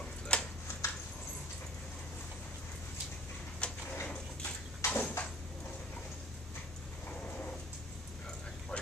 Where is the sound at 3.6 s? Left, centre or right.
Centre.